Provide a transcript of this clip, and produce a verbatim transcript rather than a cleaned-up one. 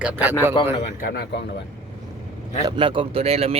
กลับหน้ากล้องนะวันกลับหน้ากล้องนะวัน กลับหน้ากล้องตัวได้ละแม่